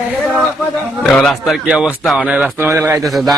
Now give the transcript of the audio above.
দেখো রাস্তার কি অবস্থা, মানে রাস্তার মধ্যে লাগাইতেছে।